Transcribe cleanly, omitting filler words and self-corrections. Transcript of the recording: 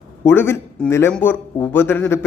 ഒടുവിൽ നിലമ്പൂർ ഉപതെരഞ്ഞെടുപ്പിൽ.